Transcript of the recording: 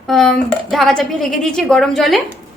ঢাকা চাপিয়ে রেখে দিয়েছি গরম জলে।